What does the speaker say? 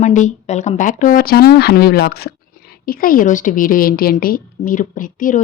అండి, welcome back to our channel Hanvi vlogs. ఇక ఈరోజు వీడియో ఏంటి అంటే, మీరు ప్రతిరోజు